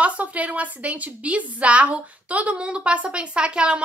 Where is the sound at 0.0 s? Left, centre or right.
Right.